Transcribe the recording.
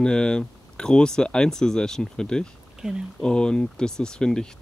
Eine große Einzelsession für dich. Genau. Und das ist, finde ich,